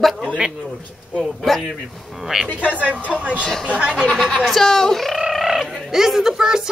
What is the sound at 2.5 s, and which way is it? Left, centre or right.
Speech, right.